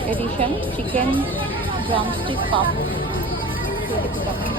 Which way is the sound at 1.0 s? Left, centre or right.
Centre.